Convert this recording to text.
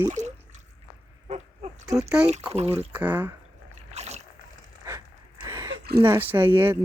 Tutaj kurka. Nasza jedna.